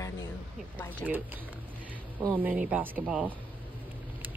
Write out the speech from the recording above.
Brand new by Cute little mini basketball.